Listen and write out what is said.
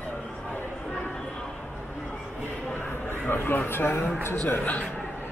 Not gone far out, is it?